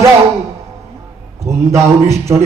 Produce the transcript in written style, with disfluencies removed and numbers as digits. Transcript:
যাও, খুন দাও নিশ্চলে।